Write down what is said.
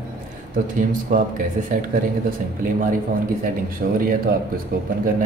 तो थीम्स को आप कैसे सेट करेंगे, तो सिंपली हमारी फ़ोन की सेटिंग शो हो रही है, तो आपको इसको ओपन करना।